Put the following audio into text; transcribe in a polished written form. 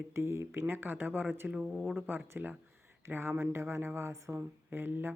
എത്തി. പിന്നെ കഥ പറച്ചിലോട് പറച്ചിലാണ്, രാമന്റെ വനവാസവും എല്ലാം.